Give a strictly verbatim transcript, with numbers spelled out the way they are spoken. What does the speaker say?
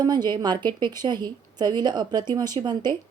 म्हणजे मार्केटपेक्षाही चवीला अप्रतिम अशी बनते.